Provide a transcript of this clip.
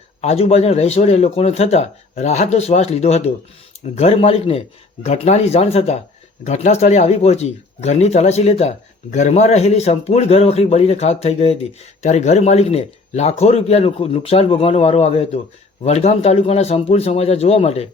આજુબાજુના રહીશોને લોકોને થતાં રાહતનો શ્વાસ લીધો હતો. ઘર માલિકને ઘટનાની જાણ થતાં ઘટના સ્થળે આવી પહોંચી ઘરની તલાશી લેતા ઘરમાં રહેલી સંપૂર્ણ ઘરવખરી બળીને ખાખ થઈ ગઈ હતી. ત્યારે ઘર માલિકને લાખો રૂપિયાનું નુકસાન ભોગવવાનો વારો આવ્યો હતો. વડગામ તાલુકાના સંપૂર્ણ સમાચાર જોવા માટે.